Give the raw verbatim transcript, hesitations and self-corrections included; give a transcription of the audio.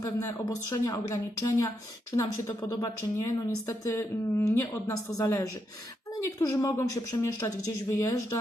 Pewne obostrzenia, ograniczenia, czy nam się to podoba, czy nie, no niestety nie od nas to zależy. Ale niektórzy mogą się przemieszczać, gdzieś wyjeżdżać.